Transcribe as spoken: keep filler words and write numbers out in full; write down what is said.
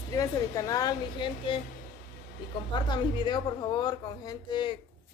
Suscríbanse a mi canal, mi gente, y compartan mis videos, por favor, con gente.